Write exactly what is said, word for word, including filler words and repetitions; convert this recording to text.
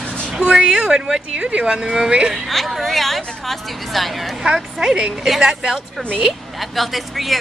Who are you and what do you do on the movie? I'm Maria. I'm the costume designer. How exciting. Yes. Is that belt for me? That belt is for you.